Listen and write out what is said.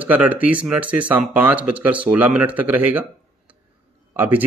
38 से शाम 5:16 तक रहेगा। अभिजीत।